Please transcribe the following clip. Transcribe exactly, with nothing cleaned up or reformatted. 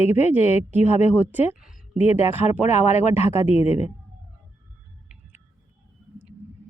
দেখবে যে কীভাবে হচ্ছে, দিয়ে দেখার পরে আবার একবার ঢাকা দিয়ে দেবে।